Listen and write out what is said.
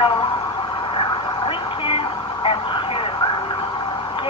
We can and should.